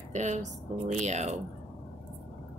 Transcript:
Leo.